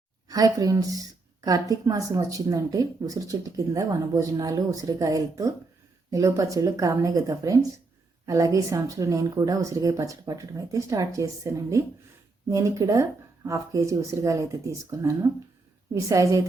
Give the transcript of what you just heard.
Hi friends, Karthika మాసం వచ్చిందంటే ఉసిరి చెట్టు కింద వనభోజనాలు, ఉసిరికాయలతో నిలువ పచ్చళ్ళు కామనే కదా ఫ్రెండ్స్. అలాగే ఈ సంవత్సరం నేను కూడా ఉసిరికాయ పచ్చడి పట్టడం అయితే స్టార్ట్ చేస్తానండి. నేను ఇక్కడ హాఫ్ కేజీ ఉసిరికాయలు అయితే తీసుకున్నాను. ఇవి సైజ్ అయితే